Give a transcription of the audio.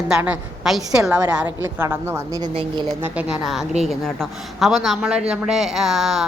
എന്താണ് പൈസ ഉള്ളവരാരെങ്കിലും കടന്നു വന്നിരുന്നെങ്കിൽ എന്നൊക്കെ ഞാൻ ആഗ്രഹിക്കുന്നു കേട്ടോ. അപ്പോൾ നമ്മുടെ.